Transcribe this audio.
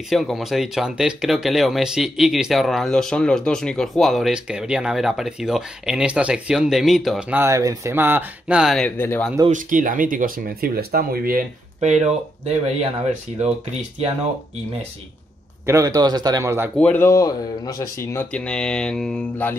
Como os he dicho antes, creo que Leo Messi y Cristiano Ronaldo son los dos únicos jugadores que deberían haber aparecido en esta sección de mitos. Nada de Benzema, nada de Lewandowski, la Míticos Invencible está muy bien, pero deberían haber sido Cristiano y Messi. Creo que todos estaremos de acuerdo, no sé si no tienen la